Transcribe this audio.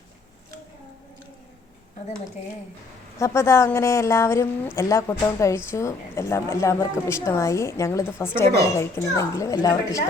അതെ മറ്റേ. അപ്പോൾ അതാ അങ്ങനെ എല്ലാവരും എല്ലാ കൂട്ടവും കഴിച്ചു. എല്ലാവർക്കും ഇഷ്ടമായി. ഞങ്ങളിത് ഫസ്റ്റ് ടൈമാണ് കഴിക്കുന്നതെങ്കിലും എല്ലാവർക്കും ഇഷ്ടമായി.